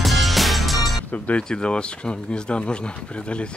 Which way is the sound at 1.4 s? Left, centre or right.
Centre.